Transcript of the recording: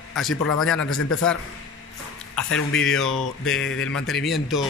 Así por la mañana, antes de empezar, hacer un vídeo del mantenimiento.